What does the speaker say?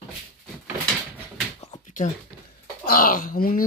Oh putain. Ah, mon.